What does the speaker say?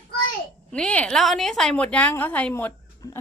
นี่แล้วอันนี้ใส่หมดยังเอาใส่หมด